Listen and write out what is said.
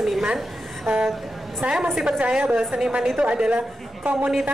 Seniman. Saya masih percaya bahwa seniman itu adalah komunitas.